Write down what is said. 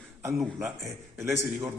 a nulla, e lei si ricorda.